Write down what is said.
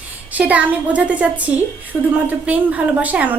সেটা আমি বোঝাতে চাচ্ছি শুধুমাত্র প্রেম ভালোবাসা এমন।